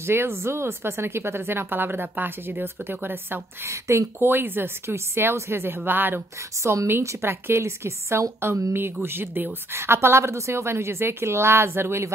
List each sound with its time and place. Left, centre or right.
0.0 s speech: right
3.6 s speech: right
4.2 s speech: right
6.6 s a woman's voice: right